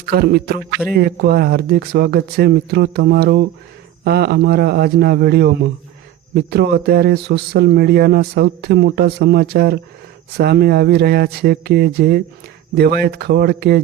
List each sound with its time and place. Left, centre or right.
0.0 s speech: right